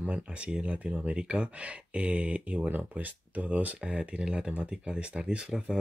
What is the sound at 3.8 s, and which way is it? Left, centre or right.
Speech, right.